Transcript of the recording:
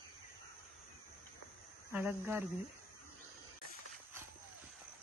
அழகா இருக்குது.